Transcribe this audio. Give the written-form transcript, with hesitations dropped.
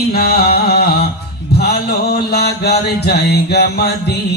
ভালো লাগার জায়গা মদিনা।